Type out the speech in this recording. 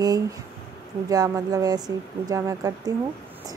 यही पूजा मतलब ऐसी पूजा मैं करती हूँ।